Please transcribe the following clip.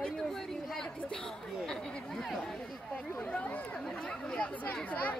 You had it. Yeah.